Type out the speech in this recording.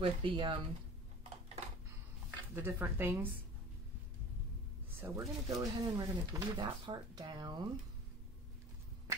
With the different things. So we're going to go ahead and we're going to glue that part down.